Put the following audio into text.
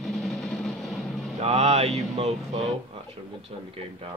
Die, you mofo. Actually, I'm going to turn the game down.